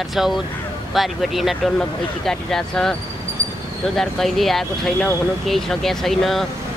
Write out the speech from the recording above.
छ पारिपट्टि यिना टोलमा भैँसी काटिरहेछ, सुधार कहिले आएको छैन, हुनु केही सकेको छैन।